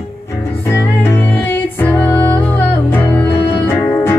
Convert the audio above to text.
Say it ain't so.